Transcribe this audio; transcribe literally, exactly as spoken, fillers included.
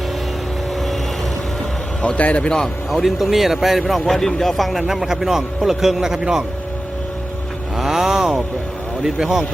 เข้าใจนะพี่น้องเอาดินตรงนี้นะไปนะพี่น้องเพราะว่าดินจะเอาฟังนั่นน้ำนะครับพี่น้องคนละครึ่งนะครับพี่น้อง อ้าวเอาดินไปห้อง